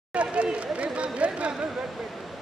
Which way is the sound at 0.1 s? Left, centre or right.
Right.